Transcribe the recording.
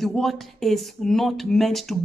What is not meant to.